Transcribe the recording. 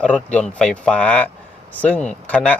รถยนต์ไฟฟ้า ซึ่งคณะ